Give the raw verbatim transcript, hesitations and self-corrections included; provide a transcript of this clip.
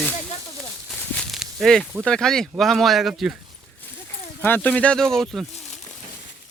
ए, उतरा खाली, वाहा मोया गपचीप. हा, तुम्ही द्या दोघं उचलून.